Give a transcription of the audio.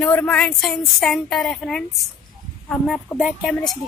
Panorama and science centre है friends. अब मैं आपको बैक कैमरे से।